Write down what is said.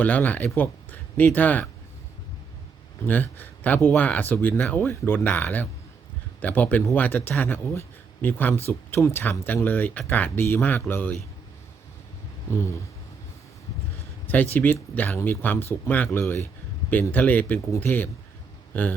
แล้วล่ะไอ้พวกนี่ถ้า นะถ้าผู้ว่าอัศวินนะโอ้ยโดนด่าแล้ว แต่พอเป็นผู้ว่าชัชชาตินะโอ้ยมีความสุขชุ่มฉ่ำจังเลย อากาศดีมากเลย ใช้ชีวิตอย่างมีความสุขมากเลย เป็นทะเลเป็นกรุงเทพ